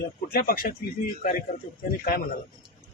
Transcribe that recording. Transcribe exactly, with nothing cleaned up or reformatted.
कुठल्या पक्षातील ही कार्यकर्ते होते आणि काय म्हणाला?